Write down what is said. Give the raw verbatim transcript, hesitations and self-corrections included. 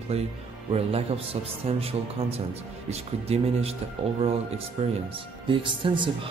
Gameplay or a lack of substantial content, which could diminish the overall experience. The extensive